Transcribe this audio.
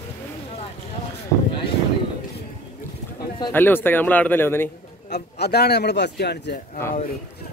അല്ലേ പുസ്തകം നമ്മൾ ആടുന്നല്ലേ ഒന്നിനി? അതാണ് നമ്മൾ ഫസ്റ്റ് കാണിച്ചത് ആ ഒരു.